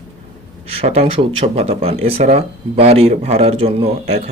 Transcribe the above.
শতাংশ উৎসব ভাতা পান। এছাড়া বাড়ির ভাড়ার জন্য 1।